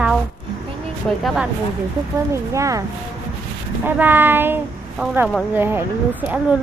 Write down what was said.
Sau. Mời các bạn cùng thưởng thức với mình nha. Bye bye. Mong rằng mọi người hãy sẽ luôn.